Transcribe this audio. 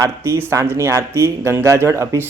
આરતી, સાંજની આરતી, ગંગાજળ અભિષેક.